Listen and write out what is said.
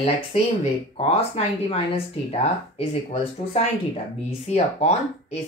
Like same way, cos 90 minus theta is equals to sin theta, BC upon AC.